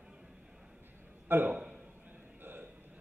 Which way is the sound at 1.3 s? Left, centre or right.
Right.